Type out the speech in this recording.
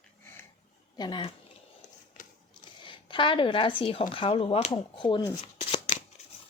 เดี๋ยวนะ ธาตุหรือราศีของเขาหรือว่าของคุณ